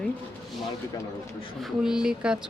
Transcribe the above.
Multi colour উপরে সুন্দর। Fully কাজ।